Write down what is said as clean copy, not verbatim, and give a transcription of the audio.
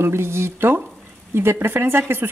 Ombliguito, y de preferencia que sus